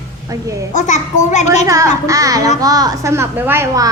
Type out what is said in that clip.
โอเค โทรศัพท์กูด้วยไม่ใช่โทรศัพท์คุณ แล้วก็สมัครไปไหว้วา